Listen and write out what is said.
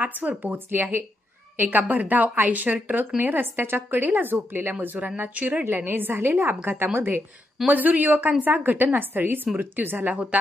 5वर पोहोचली आहे. एका भरधाव आयशर ट्रकने रस्त्याच्या कडेला झोपलेल्या मजुरांना चिरडल्याने झालेल्या अपघातामध्ये मजूर युवकांचा घटनास्थळीच मृत्यू झाला होता.